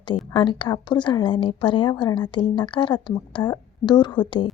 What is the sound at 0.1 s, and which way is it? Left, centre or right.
A woman's voice, centre.